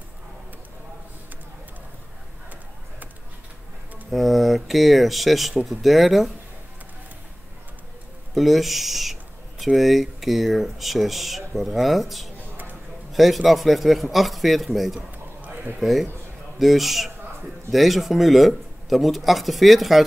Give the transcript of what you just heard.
Keer 6 tot de derde. Plus 2 keer 6 kwadraat. Geeft een afgelegde weg van 48 meter. Oké, dus deze formule, daar moet 48 uit.